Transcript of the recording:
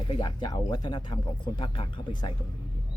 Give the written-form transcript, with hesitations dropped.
ก็อยากจะเอาวัฒนธรรมของคนภาคกลางเข้าไปใส่ตรงนี้